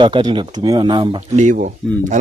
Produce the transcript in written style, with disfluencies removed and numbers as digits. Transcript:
Wakati nitakutumia namba. Ni hivyo.